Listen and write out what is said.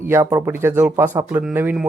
या प्रॉपर्टीच्या जवळपास आपलं नवीन.